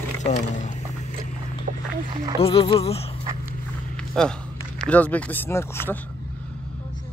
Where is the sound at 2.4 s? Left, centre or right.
Left.